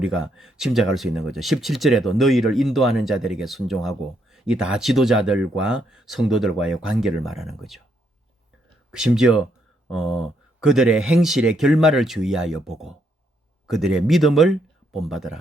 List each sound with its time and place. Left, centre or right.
0.0 s speech: centre
8.9 s speech: centre